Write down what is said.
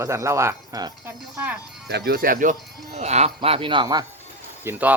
ว่าสั่นแล้วว่ะ แซ่บอยู่ค่ะ แซ่บอยู่แซ่บอยู่เอามาพี่น้องมา กินต่อ